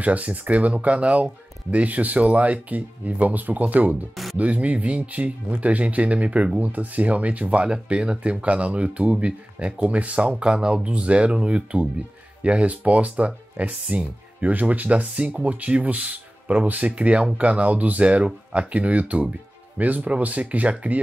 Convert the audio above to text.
Já se inscreva no canal, deixe o seu like e vamos para o conteúdo. 2020, muita gente ainda me pergunta se realmente vale a pena ter um canal no YouTube, né, começar um canal do zero no YouTube. E a resposta é sim. E hoje eu vou te dar 5 motivos para você criar um canal do zero aqui no YouTube. Mesmo para você que já cria